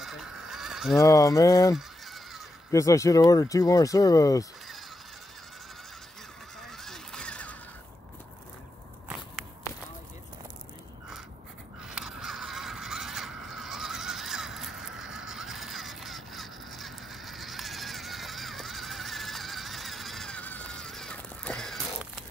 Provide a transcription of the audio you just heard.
Oh man, guess I should have ordered two more servos.